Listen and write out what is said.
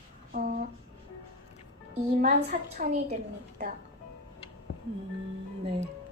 24,000이 됩니다. 네.